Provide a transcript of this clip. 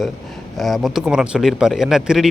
முத்துக்குமரன் சொல்லியிருப்பார், என்ன திருடி.